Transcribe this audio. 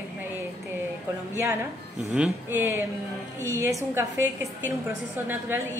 Colombiana. Y es un café que tiene un proceso natural.